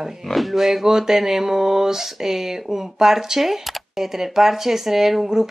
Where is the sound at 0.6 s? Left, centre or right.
Centre.